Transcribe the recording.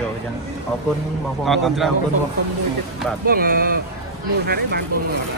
អញ្ចឹងអរគុណបងប្អូន អរគុណច្រើន។ អរគុណបងបាទ។ បងមូលហេតុអីបានបង?